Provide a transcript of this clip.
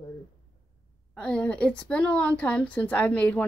It's been a long time since I've made one.